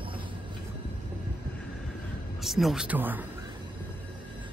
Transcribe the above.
A snowstorm.